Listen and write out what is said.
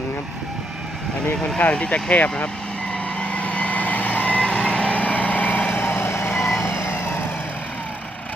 ครับ อันนี้ค่อนข้างที่จะแคบนะครับ